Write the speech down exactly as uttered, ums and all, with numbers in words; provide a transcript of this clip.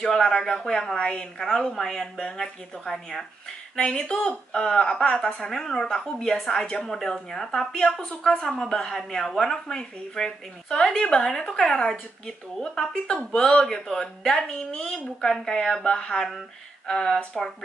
Olahraga aku yang lain karena lumayan banget gitu kan ya. Nah, ini tuh uh, apa, atasannya menurut aku biasa aja modelnya, tapi aku suka sama bahannya. One of my favorite ini. Soalnya dia bahannya tuh kayak rajut gitu, tapi tebel gitu. Dan ini bukan kayak bahan uh, sport.